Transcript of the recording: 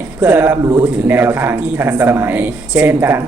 เพื่อรับรู้ถึงแนวทางที่ทันสมัย เช่นการ